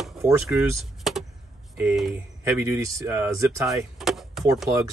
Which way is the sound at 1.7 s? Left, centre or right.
Centre.